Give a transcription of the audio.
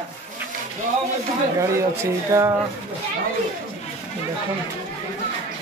ଗାଡ଼ି ଅଛି ଏଇଟା, ଦେଖୁନ୍।